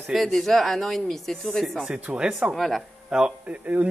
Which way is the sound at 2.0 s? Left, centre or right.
Right.